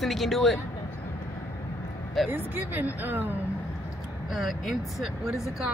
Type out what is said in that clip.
Sneak and do it. It's giving what is it called?